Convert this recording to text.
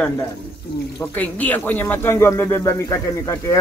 Ndani. Wakaingia kwenye matangi wamebeba mikate mikate.